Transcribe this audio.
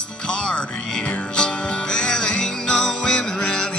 Carter years. There ain't no women round.